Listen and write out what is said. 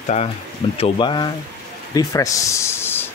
Kita mencoba refresh.